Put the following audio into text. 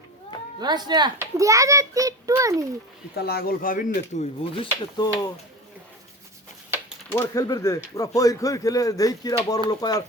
লড়াস না। দেয়া যাচ্ছে একটুখানি। ইতা লাগল পাবিন না তুই, বুঝিস না তো। ওর খেলবে দে, ওরা ফইর খইর খেলে দেই কিরা বড় লোক হয় আর।